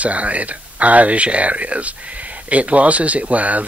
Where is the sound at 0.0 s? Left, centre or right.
Right.